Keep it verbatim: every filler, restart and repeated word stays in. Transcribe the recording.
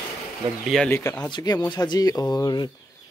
गड्डियाँ लेकर आ चुके हैं मौसा जी। और।